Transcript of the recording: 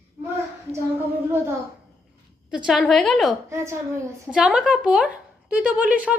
মা, জামা কাপড়গুলো দাও। তো চান হয়ে গেল? হ্যাঁ, চান হয়ে গেছে। জামা কাপড়? তুই তো বললি সব।